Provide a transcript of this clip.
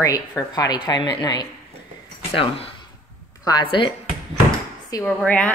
Great for potty time at night. So, closet. See where we're at?